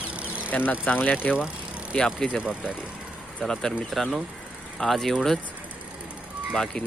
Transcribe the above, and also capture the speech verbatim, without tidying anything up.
त्यांना चांगल्या ठेवा, ती आपली जबाबदारी आहे. चला तर मित्रांनो, आज एवढंच, बाकी.